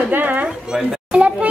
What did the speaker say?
Dedans, hein?